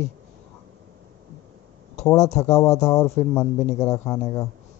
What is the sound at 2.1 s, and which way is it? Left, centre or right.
Speech, centre.